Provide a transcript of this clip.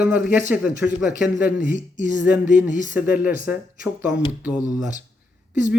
Gerçekten çocuklar kendilerini izlendiğini hissederlerse çok daha mutlu olurlar. Biz bir